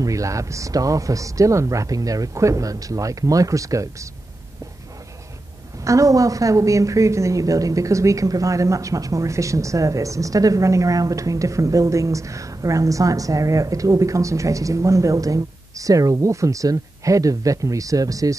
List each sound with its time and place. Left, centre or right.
0.0 s a woman's voice: right
5.9 s a woman's voice: right